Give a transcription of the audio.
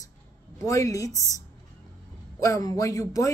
Boil it. When you boil